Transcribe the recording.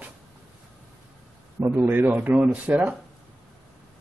My little air die grinder set up.